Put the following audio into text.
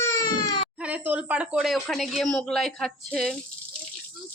এখানে তোলপাড় করে ওখানে গিয়ে মোগলাই খাচ্ছে।